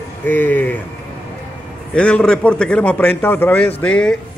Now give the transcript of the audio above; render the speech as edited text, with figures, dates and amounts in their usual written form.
En el reporte que le hemos presentado a través de